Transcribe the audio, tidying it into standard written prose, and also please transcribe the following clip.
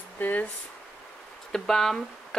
This the Balm.